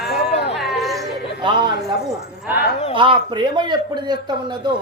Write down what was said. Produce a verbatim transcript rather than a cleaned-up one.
ఆ లవు, ఆ ప్రేమ ఎప్పుడు చేస్తా ఉన్నదో.